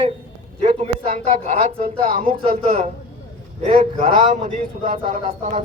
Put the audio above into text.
जे तुम्ही सांगता घरात चालतं, अमुक चालतं, हे घरामध्ये सुद्धा चालत असताना.